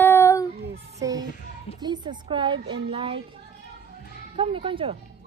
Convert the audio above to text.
Yes, say please subscribe and like. Come, Mekondjo.